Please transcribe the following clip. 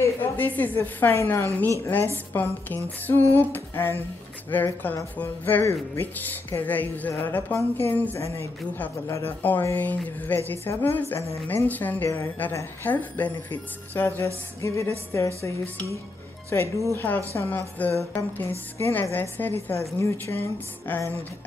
This is the final meatless pumpkin soup, and it's very colorful, very rich, because I use a lot of pumpkins and I do have a lot of orange vegetables, and I mentioned there are a lot of health benefits. So I'll just give it a stir so you see. So I do have some of the pumpkin skin. As I said, it has nutrients, and